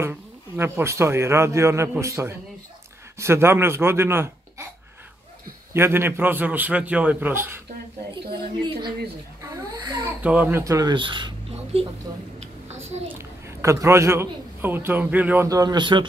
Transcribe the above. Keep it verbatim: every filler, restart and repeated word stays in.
Ne postoji, radio ne postoji. Ništa, ništa. sedamnaest godina, jedini prozor u svetu je ovaj prozor. To je taj, to nam je televizor. To vam je televizor. Pa to. Kad prođe automobili, onda vam je svetlo.